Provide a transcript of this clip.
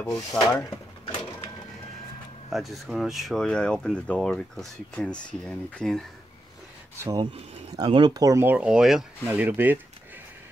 Levels are. I just gonna show you. I opened the door because you can't see anything. So I'm gonna pour more oil in a little bit.